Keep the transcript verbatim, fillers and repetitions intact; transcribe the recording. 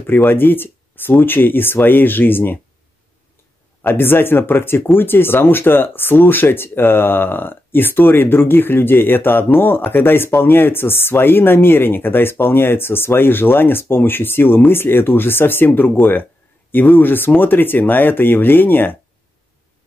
Приводить случаи из своей жизни. Обязательно практикуйтесь, потому что слушать э, истории других людей — это одно, а когда исполняются свои намерения, когда исполняются свои желания с помощью силы мысли, это уже совсем другое. И вы уже смотрите на это явление.